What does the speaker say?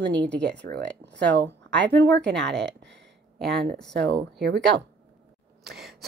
The need to get through it. So I've been working at it. And so here we go.